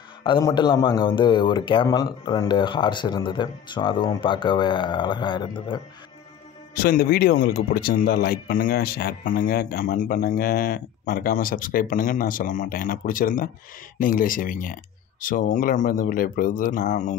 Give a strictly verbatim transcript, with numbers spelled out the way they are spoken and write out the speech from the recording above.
அது மட்டும் இல்லாமல் அங்கே வந்து ஒரு கேமல், ரெண்டு ஹார்ஸ் இருந்தது. ஸோ அதுவும் பார்க்கவே அழகாக இருந்தது. ஸோ இந்த வீடியோ உங்களுக்கு பிடிச்சிருந்தால் லைக் பண்ணுங்கள், ஷேர் பண்ணுங்கள், கமெண்ட் பண்ணுங்கள், மறக்காமல் சப்ஸ்கிரைப் பண்ணுங்கன்னு நான் சொல்ல மாட்டேன். ஏன்னா பிடிச்சிருந்தா நீங்களே செய்வீங்க. ஸோ உங்களிடமிருந்து விடைபெறுவது நான்.